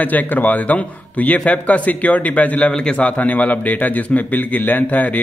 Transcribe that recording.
Check करवा देता हूं। तो ये फेब का security patch level के साथ आने वाला अपडेट है, जिसमें पिल की लेंथ है,